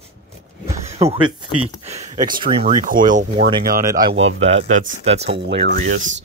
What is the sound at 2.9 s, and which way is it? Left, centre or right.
Speech, right.